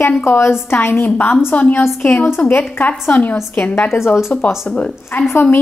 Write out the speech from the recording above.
Can cause tiny bumps on your skin, also get cuts on your skin. That is also possible. And for me,